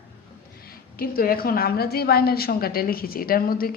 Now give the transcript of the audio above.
কিন্তু এখন আমরা যে বাইনারি সংখ্যাটা লিখেছি এটার মধ্যে।